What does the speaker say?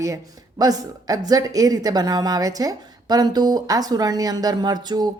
બસ exact એ રીતે બનાવવામાં આવે છે, પરંતુ આ સુરણની અંદર મરચું.